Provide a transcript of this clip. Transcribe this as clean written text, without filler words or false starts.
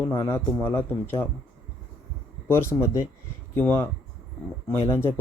नाणा तुम्हाला तुमच्या पर्समध्ये किंवा महिलांच्या.